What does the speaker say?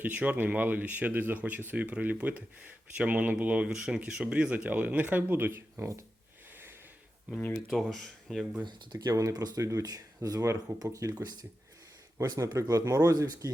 Чорний, мало ли ще десь захоче собі приліпити. Хоча можна було вершинки ж обрізати, але нехай будуть. От. Мені від того ж, якби то таке вони просто йдуть зверху по кількості. Ось, наприклад, Морозівський.